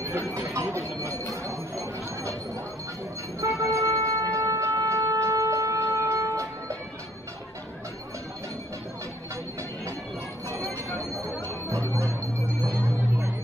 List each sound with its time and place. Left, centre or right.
0.0 s a sound: right
3.3 s wind instrument: right
11.7 s music: right